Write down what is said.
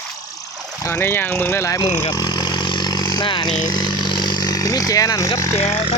ในย่างเมืองหลายๆมุมครับ หน้านี่ จะมีแจนั่นกับแจทา